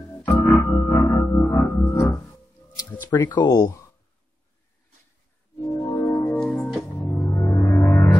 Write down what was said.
It's pretty cool.